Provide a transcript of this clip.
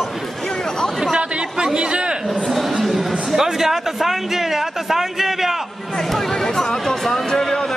あと1分20。ゴジキあと30で、あと30秒。あと30秒で。